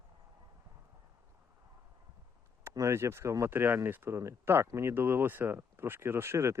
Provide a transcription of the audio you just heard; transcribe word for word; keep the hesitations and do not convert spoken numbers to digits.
Навіть я б сказав, матеріальної сторони. Так, мені довелося трошки розширити.